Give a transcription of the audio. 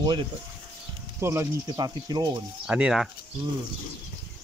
อ้ย เดี๋ยวท่วมละ 20-30 กิโล อันนี้นะ เออ